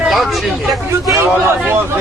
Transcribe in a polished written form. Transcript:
Так чи ні? Людей возить.